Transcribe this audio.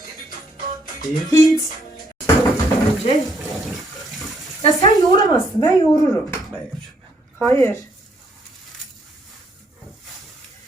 Hint. Önce. Ya sen yoğuramazsın. Ben yoğururum. Ben yapacağım. Hayır.